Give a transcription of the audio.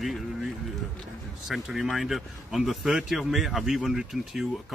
sent a reminder. On the 30th of May, I've even written to you a